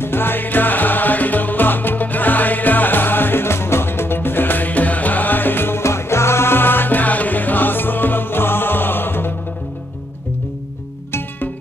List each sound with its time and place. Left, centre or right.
0.0 s music: left